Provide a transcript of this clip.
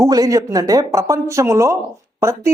Google ఏం చెప్తుందంటే ప్రపంచంలో ప్రతి